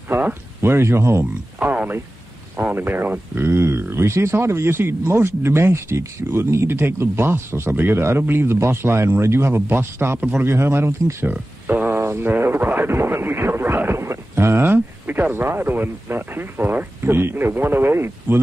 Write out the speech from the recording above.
Huh? Where is your home? Olney. Olney, Maryland. Ooh, we see, it's hard to... You see, most domestics will need to take the bus or something. I don't believe the bus line... Do you have a bus stop in front of your home? I don't think so. No, ride one. We got a ride on. Huh? We got a ride on not too far. You know, 108. Well,